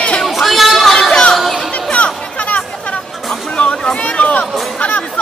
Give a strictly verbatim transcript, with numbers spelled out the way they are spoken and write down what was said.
수영 선수. 안 풀려, 아직 안 풀려.